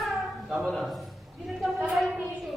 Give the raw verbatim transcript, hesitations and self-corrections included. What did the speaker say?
Tama na. Tama yung tissue.